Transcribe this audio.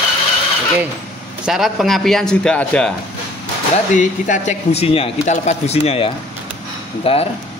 Oke, syarat pengapian sudah ada. Berarti kita cek businya, kita lepas businya ya. Bentar.